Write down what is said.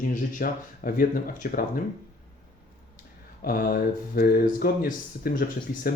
Życia w jednym akcie prawnym. Zgodnie z tymże przepisem.